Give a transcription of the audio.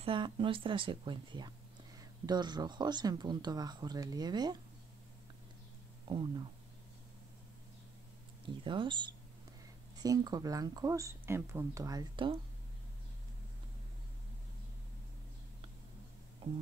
Nuestra secuencia. Dos rojos en punto bajo relieve, 1 y 2, 5 blancos en punto alto,